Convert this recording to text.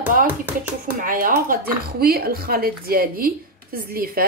دابا كيف كتشوفوا معايا غادي نخوي الخليط ديالي في الزليفات.